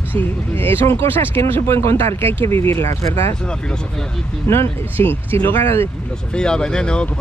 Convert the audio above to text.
Sí, son cosas que no se pueden contar, que hay que vivirlas, ¿verdad? Es una filosofía. No, sí, sin lugar a Filosofía, veneno, como